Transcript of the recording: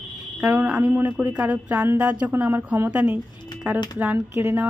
কারণ আমি মনে করি কারোর প্রাণ দেওয়ার যখন আমার ক্ষমতা নেই, কারোর প্রাণ কেড়ে নেওয়া।